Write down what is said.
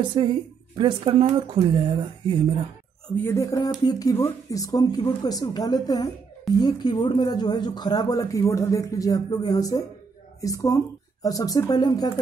ऐसे ही प्रेस करना है और खुल जाएगा। ये है मेरा। अब ये देख रहे हैं आप ये कीबोर्ड, इसको हम कीबोर्ड को ऐसे उठा लेते हैं। ये कीबोर्ड मेरा जो है, जो ख़राब वाला कीबोर्ड है, देख लीजिए आप लोग यहाँ से इसको हम, और सबसे पहले हम क्या